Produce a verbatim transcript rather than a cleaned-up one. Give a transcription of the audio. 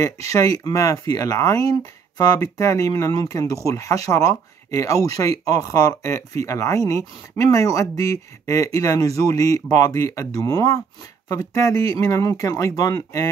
شيء ما في العين، فبالتالي من الممكن دخول حشرة أو شيء آخر في العين، مما يؤدي إلى نزول بعض الدموع. فبالتالي من الممكن أيضا.